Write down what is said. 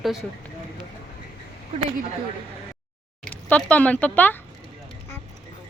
Photoshoot. कुठे गेली पिवडी? पप्पा म्हण, पप्पा.